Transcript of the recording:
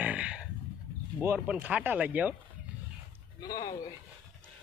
બોર પણ ખાટા લાગ્યા હો.